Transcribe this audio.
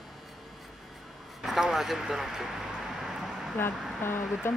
Stau la 0 de noapte. La Gutăm.